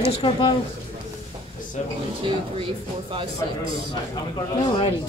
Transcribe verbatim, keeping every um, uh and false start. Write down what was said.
Discard pile? One, two, three, four, five, six. Alrighty.